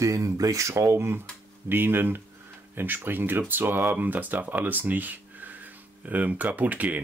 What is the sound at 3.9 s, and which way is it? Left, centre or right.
Speech, right.